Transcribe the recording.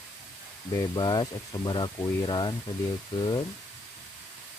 Bebas ek sabaraha kuiran kadieukeun.